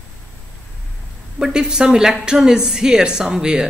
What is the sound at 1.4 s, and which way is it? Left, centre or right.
Speech, centre.